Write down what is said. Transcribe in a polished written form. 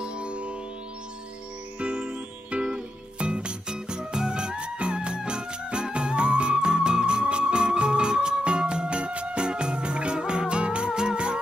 (no speech)